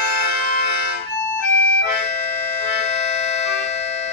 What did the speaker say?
(no speech)